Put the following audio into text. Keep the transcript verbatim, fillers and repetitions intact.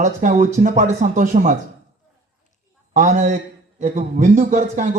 काय वो చిన్నపాటి సంతోషం అది. ఆయన एक एक విందు ఖర్చు काय.